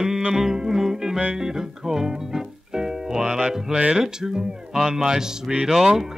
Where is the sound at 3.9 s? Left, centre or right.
Centre.